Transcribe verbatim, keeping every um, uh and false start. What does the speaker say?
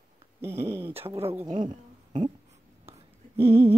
이, 잡으라고. 응? 이.